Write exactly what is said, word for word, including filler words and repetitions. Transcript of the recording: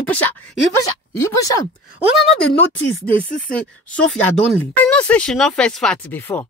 Push am, you push am, you push am. Una no dey notice, dey see say Sophia don leave. I know say she not first fat before.